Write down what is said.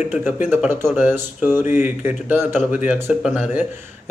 இருக்கப்ப இந்த படத்தோட ஸ்டோரி கேட்டுட்டு தான் தளபதி அக்செப்ட் பண்ணார்.